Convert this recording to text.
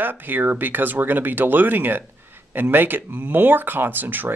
Here because we're going to be diluting it and make it more concentrated.